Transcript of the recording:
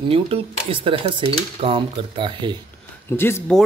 Neutral इस तरह से काम करता है। जिस बोर्ड।